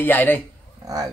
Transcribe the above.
Đi về đi.